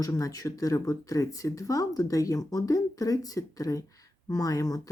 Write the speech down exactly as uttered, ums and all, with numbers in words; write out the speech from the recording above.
На чотири буде тридцять два, додаємо один, тридцять три. Маємо.